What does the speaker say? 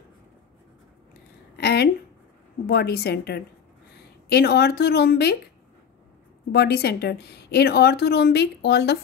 and body centered. In orthorhombic, body centered. In orthorhombic, all the